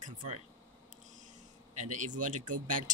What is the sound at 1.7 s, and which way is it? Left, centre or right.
A man's voice, right.